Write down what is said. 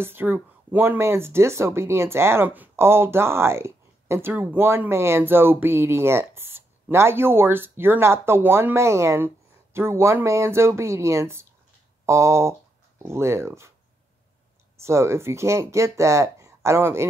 Through one man's disobedience, Adam, all die. And through one man's obedience, not yours, you're not the one man, through one man's obedience, all live. So if you can't get that, I don't have any.